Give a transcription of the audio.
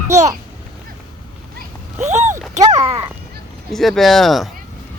Yeah. 伊勢ペン。